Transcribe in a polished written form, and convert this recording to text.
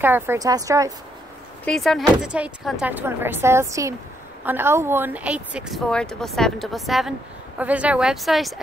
Car for a test drive. Please don't hesitate to contact one of our sales team on 01 864 7777 or visit our website.